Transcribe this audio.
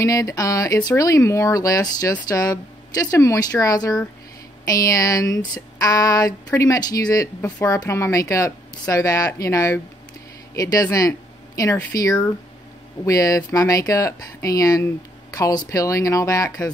It's really more or less just a moisturizer, and I pretty much use it before I put on my makeup so that, you know, it doesn't interfere with my makeup and cause pilling and all that, because